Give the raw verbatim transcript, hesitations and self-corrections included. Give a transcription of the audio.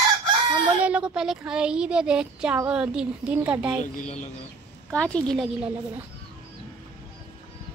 हम बोले लोग को पहले ये दे दे चावल दिन दिन का डाइट। गीला लग रहा। काची गीला गीला लग रहा।